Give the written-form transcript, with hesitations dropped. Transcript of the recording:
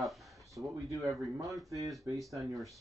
Up. So what we do every month is based on your